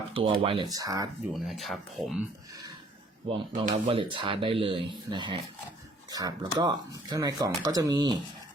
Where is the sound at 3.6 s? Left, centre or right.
Right.